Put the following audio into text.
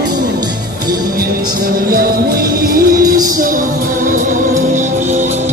永远这样为你守候。